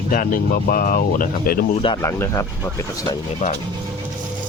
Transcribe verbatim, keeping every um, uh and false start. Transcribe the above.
อีกด้านหนึ่งเบาๆนะครับเดี๋ยวดูด้านหลังนะครับว่าเป็นลักษณะยังไงบ้าง